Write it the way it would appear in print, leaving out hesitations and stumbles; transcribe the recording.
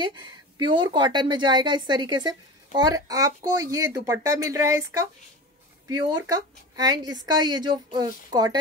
Pure cotton में जाएगा इस तरीके से। और आपको ये दुपट्टा मिल रहा है इसका प्योर का, एंड इसका ये जो कॉटन।